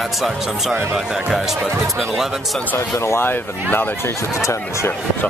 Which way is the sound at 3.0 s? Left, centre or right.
Left.